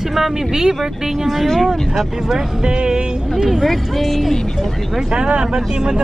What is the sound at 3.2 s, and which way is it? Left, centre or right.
Speech, centre.